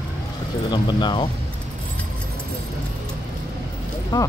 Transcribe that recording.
Check the number now. Ah,